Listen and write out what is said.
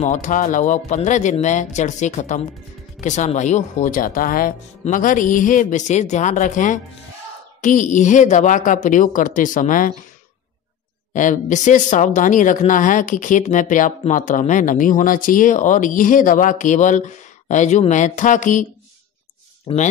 मोथा लगभग 15 दिन में जड़ से ख़त्म किसान भाइयों हो जाता है। मगर यह विशेष ध्यान रखें कि यह दवा का प्रयोग करते समय विशेष सावधानी रखना है कि खेत में पर्याप्त मात्रा में नमी होना चाहिए और यह दवा केवल जो मेंथा की।